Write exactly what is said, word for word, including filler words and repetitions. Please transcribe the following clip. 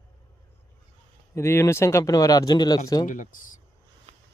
ఇది Unison company వారి Arjun deluxe. Deluxe.